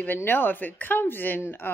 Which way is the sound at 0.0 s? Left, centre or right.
Left.